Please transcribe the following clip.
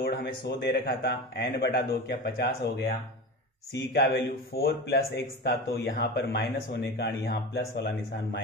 Load हमें 100 दे रखा था, n/2 क्या 50 हो गया। C का value 4 plus x था, तो यहाँ पर माइनस होने के कारण यहाँ प्लस वाला निशान।